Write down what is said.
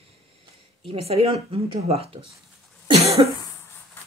Y me salieron muchos bastos.